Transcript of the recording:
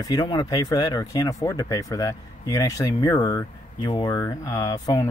If you don't want to pay for that or can't afford to pay for that, you can actually mirror your phone.